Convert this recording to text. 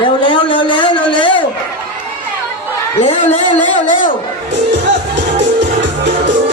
เร็วเร็วเร็วเร็วเร็วเร็ว เร็วเร็วเร็วเร็ว.